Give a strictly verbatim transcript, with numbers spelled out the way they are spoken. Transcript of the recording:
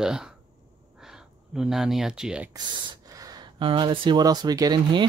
Lunania G X. Alright, let's see what else we get in here.